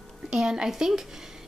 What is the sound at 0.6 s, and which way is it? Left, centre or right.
Speech, centre.